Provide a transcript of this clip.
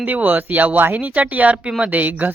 दिवस या वाहिनीच्या TRP मध्ये.